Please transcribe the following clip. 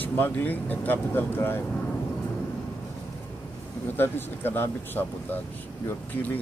Smuggling a capital crime. Because that is economic sabotage. You're killing.